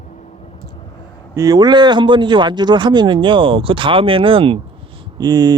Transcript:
이 원래 한번 이제 완주를 하면은요, 그 다음에는 이